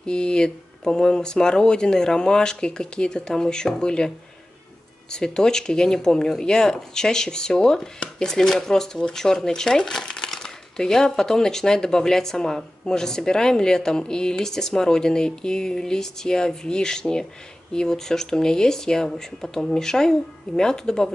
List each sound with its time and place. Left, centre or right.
0.0 s speech: left
5.1 s speech: centre